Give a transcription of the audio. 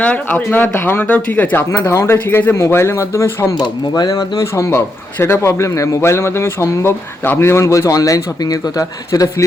আপনার ধারণাটাও ঠিক আছে, আপনার ধারণাটাই ঠিক আছে, মোবাইলের মাধ্যমে সম্ভব, মোবাইলের মাধ্যমে সম্ভব, সেটা প্রবলেম নেই, মোবাইলের মাধ্যমে সম্ভব। আপনি যেমন বলছেন অনলাইন শপিংয়ের কথা, সেটা।